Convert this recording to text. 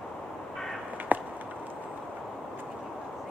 (no speech)